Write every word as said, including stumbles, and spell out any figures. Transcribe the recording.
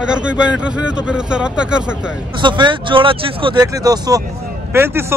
अगर कोई भाई इंटरेस्टेड है तो फिर इससे राब्ता कर सकता है। सफेद जोड़ा चिक्स को देख ले दोस्तों, पैंतीस सौ।